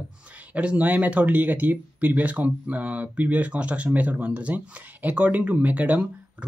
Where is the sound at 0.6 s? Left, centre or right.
Centre.